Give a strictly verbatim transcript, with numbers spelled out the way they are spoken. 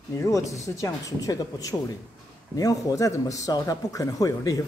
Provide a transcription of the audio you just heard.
你如果只是这样纯粹的不处理，你用火再怎么烧，它不可能会有裂。